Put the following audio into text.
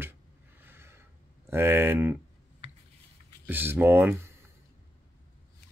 And this is mine.